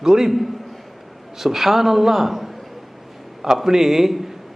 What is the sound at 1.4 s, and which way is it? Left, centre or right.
A man's voice, centre.